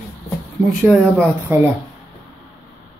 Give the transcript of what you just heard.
כמו שהיה בהתחלה.